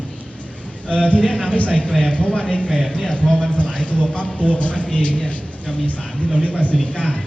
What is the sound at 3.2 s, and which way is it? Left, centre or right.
Speech, centre.